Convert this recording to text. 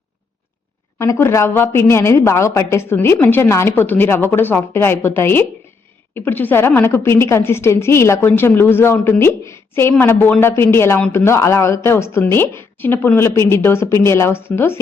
మనకు రవ్వ పిండి అనేది బాగా పట్టేస్తుంది, మంచిగా నానిపోతుంది, రవ్వ కూడా సాఫ్ట్గా అయిపోతాయి. ఇప్పుడు చూసారా, మనకు పిండి కన్సిస్టెన్సీ ఇలా కొంచెం లూజ్గా ఉంటుంది. సేమ్ మన బోండా పిండి ఎలా ఉంటుందో అలా అయితే వస్తుంది. చిన్న పునుగుల పిండి, దోశ పిండి ఎలా వస్తుందో.